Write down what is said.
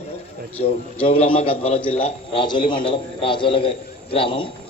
జోగులాంబ గద్వాల జిల్లా రాజోలి మండలం రాజోల గ్రామం.